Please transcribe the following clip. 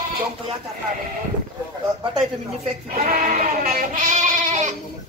Donc yaakaar naa ne loolu ba tey tamit ñu fekk fi benn ay.